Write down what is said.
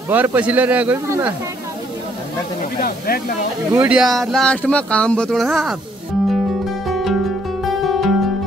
बर पसीले रह गई ना। गुड यार, लास्ट में काम बतौना आप।